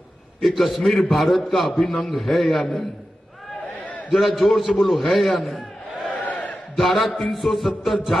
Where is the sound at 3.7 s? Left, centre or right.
Left.